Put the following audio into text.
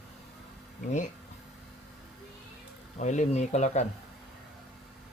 อย่างนี้ เอาไว้ริมนี้ก็แล้วกัน